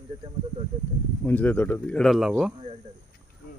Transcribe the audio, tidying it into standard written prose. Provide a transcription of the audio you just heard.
ಒಂದು ಜೊತೆ ದೊಡ್ಡದು, ಎರಡಲ್ಲ ಅವು?